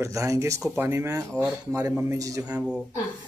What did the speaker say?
धाएंगे इसको पानी में। और हमारे मम्मी जी जो हैं वो।